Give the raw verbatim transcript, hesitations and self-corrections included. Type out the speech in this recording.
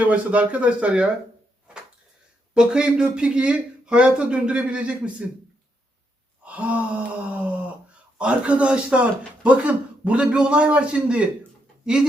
Başladı arkadaşlar ya. Bakayım diyor, Piggy'yi hayata döndürebilecek misin? Ha, arkadaşlar bakın, burada bir olay var şimdi. İyi.